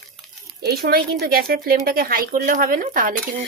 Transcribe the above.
এই সময় কিন্তু গ্যাসের ফ্লেমটাকে হাই করলে হবে না, তাহলে কিন্তু